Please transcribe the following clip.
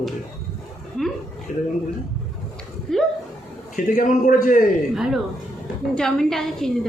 হুম। খেতে কেমন করেছে? হুম? খেতে কেমন করেছে? ভালো। চাউমিনটা আগে খেয়ে নিতে।